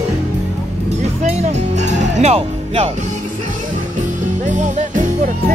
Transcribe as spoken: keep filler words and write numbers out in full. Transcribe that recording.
You seen them? No, no. They won't let me put a